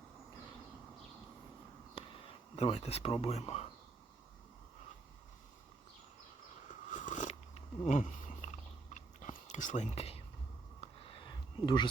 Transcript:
Давайте спробуємо. Кисленький. Дуже.